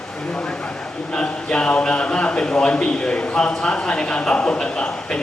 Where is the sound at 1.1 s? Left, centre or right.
Centre.